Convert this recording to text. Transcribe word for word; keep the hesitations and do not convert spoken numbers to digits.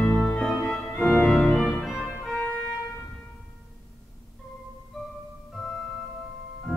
(no speech)